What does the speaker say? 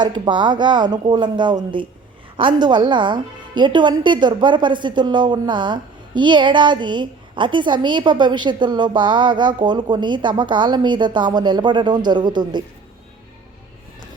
వారికి బాగా అనుకూలంగా ఉంది. అందువల్ల ఎటువంటి దుర్భర పరిస్థితుల్లో ఉన్న ఈ ఏడాది అతి సమీప భవిష్యత్తుల్లో బాగా కోలుకొని తమ కాళ్ళ మీద తాము నిలబడడం జరుగుతుంది.